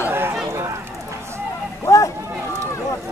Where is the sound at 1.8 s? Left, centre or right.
Left.